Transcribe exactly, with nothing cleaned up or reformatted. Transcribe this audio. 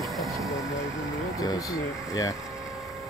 That's a long way than the other, It does. Isn't it? Yeah.